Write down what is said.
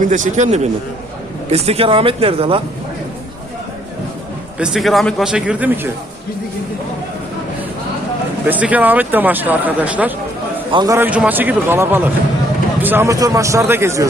De çeken mi beni? Bestekar Ahmet nerede la? Bestekar Ahmet maça girdi mi ki? Girdi. Bestekar Ahmet de maçta arkadaşlar. Ankara Gücü maçı gibi kalabalık. Biz amatör maçlarda geziyoruz.